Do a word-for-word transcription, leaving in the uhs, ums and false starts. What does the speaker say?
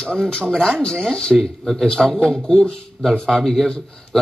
Són, són grans, eh? Sí, es fa un concurs d'alfàbigues.